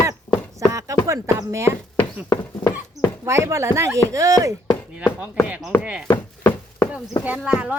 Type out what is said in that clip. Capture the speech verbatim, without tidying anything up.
ดสากกับคนตำแหม่ ไว้บ่ละนางเอกเอ้ย นี่ละของแท้ของแท้ เริ่มสิแขนลาล